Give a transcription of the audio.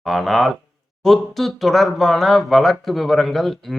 ஆனால் சொத்து தொடர்பான வழக்கு விவரங்கள்